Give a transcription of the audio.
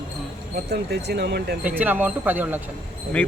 మొత్తం తెచ్చిన అమౌంట్ ఎంత? తెచ్చిన అమౌంట్ 17 లక్షలు.